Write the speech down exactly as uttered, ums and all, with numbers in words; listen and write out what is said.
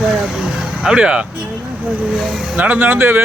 அப்படியா? நடந்து நடந்து.